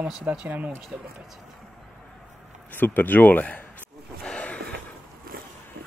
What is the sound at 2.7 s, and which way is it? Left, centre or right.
Speech, left.